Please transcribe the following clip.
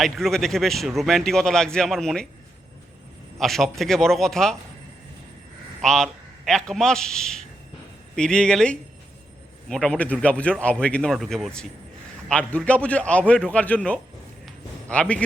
লাইটগুলোকে দেখে বেশ রোম্যান্টিকতা লাগছে আমার মনে। আর সব থেকে বড় কথা, আর এক মাস পেরিয়ে গেলেই মোটামুটি দুর্গাপুজোর আবহে কিন্তু আমরা ঢুকে পড়ছি। আর দুর্গাপুজোর আবহে ঢোকার জন্য আমি।